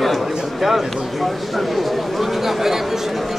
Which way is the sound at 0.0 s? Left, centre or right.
Centre.